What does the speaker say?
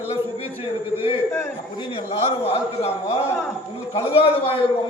நல்ல சுபீட்சம் இருக்குது அப்படின்னு எல்லாரும் வாழ்த்துறாங்க. உனக்கு கழுவாத வாயில.